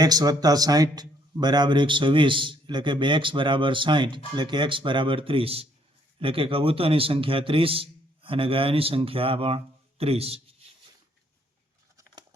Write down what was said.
X વત્તા 60 બરાબર 120, એટલે કે બે એક્સ બરાબર 60, એટલે કે એક્સ બરાબર 30, એટલે કે કબૂતરની સંખ્યા 30 અને ગાયોની સંખ્યા પણ 30.